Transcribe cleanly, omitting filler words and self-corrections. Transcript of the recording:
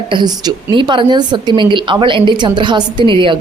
അട്ടഹസിച്ചു. നീ പറഞ്ഞത് സത്യമെങ്കിൽ അവൾ എന്റെ ചന്ദ്രഹാസത്തിനിരയാകും.